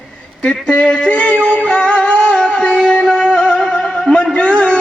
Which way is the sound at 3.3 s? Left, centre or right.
Left.